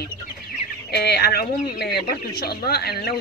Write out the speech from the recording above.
على العموم برضو ان شاء الله أنا ناوي.